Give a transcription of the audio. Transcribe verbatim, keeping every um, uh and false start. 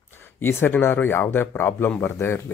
ಈ ಸರಿನಾರು ಯಾವುದೇ ಪ್ರಾಬ್ಲಮ್ ಬರದೇ ಇರಲಿ.